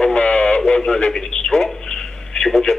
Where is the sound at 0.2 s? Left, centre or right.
Left.